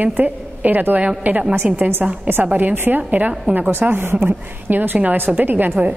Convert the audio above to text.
Era todavía más intensa. Esa apariencia era una cosa, bueno, yo no soy nada esotérica, entonces.